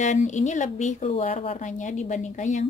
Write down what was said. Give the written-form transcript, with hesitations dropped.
Dan ini lebih keluar warnanya dibandingkan yang